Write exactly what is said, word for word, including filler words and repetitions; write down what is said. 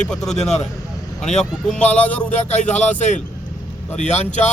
पत्र देणार आहे आणि या कुटुंबाला जर उद्या काही झालं असेल तर यांच्या.